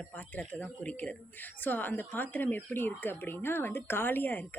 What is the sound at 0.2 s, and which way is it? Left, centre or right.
Speech, left.